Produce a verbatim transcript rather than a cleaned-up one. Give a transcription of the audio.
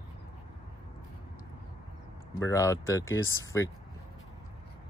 Brown Turkish fig.